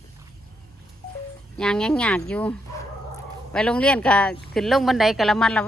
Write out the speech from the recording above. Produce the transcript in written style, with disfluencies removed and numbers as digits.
ย่างยังยากอยู่ ไปโรงเรียนก็ขึ้นลงบันไดก็ระมัดระ